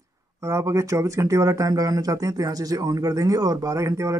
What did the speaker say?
और आप अगर 24 घंटे वाला टाइम लगाना चाहते हैं तो यहाँ से इसे ऑन कर देंगे और 12 घंटे वाला।